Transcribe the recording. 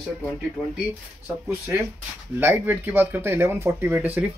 2020 सब कुछ same. Light weight की बात करते हैं, 1140 वेट है सिर्फ।